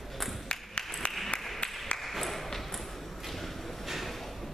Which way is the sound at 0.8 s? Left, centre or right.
Left.